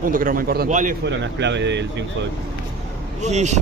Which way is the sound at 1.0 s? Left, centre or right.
Right.